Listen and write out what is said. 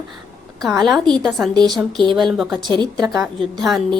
కాలాతీత సందేశం కేవలం ఒక చారిత్రక యుద్ధాన్ని.